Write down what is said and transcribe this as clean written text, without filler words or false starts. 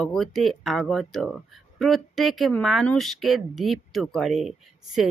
জগতে আগত প্রত্যেক মানুষকে দীপ্ত করে। সেই।